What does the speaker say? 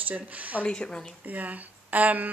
I'll leave it running. Yeah.